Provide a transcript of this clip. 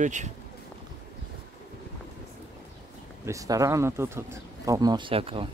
Ресторана тут вот полно всякого.